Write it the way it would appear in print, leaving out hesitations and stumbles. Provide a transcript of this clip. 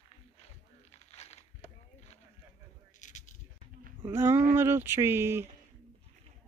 Lone little tree.